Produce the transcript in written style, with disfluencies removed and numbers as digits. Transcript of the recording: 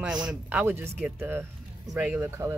I would just get the regular color.